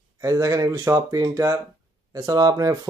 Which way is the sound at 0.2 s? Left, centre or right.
Right.